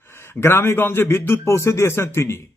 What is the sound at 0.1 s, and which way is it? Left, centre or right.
A man's voice, left.